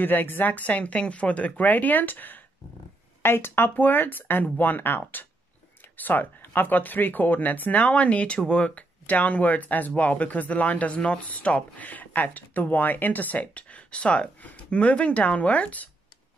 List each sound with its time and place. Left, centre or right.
0.0 s speech: left